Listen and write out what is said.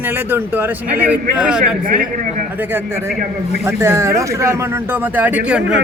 ಎಲೆದುಂಟು, ಅರಶಿನ ಎಲೆ with nuts, ಅದಕ್ಕೆ ಹಾಕ್ತಾರೆ. ಮತ್ತೆ ರೋಸ್ಟೆಡ್ ಆಲ್ಮಂಡ್ ಉಂಟು, ಮತ್ತೆ ಅಡಿಕೆ ಉಂಟು.